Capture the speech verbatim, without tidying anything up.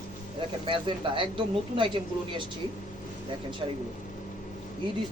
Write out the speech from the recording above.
দেখেন ম্যাজেন্ডা, একদম নতুন আইটেমগুলো নিয়ে এসেছি। দেখেন শাড়িগুলো, ঈদ।